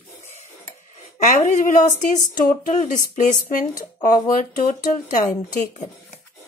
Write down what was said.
Average velocity is total displacement over total time taken.